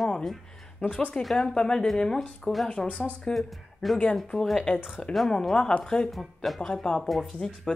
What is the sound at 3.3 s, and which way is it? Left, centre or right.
Speech, centre.